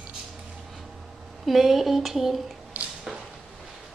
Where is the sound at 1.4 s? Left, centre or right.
Centre.